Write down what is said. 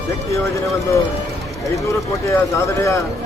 ಶಕ್ತಿ ಯೋಜನೆ ಒಂದು 500 ಕೋಟಿಯ ಸಾಧನೆಯ.